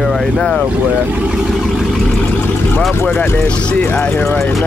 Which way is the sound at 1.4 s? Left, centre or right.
Centre.